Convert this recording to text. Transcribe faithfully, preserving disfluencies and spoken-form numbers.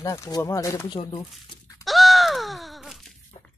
น่ากลัวมากเลยท่านผู้ชมดู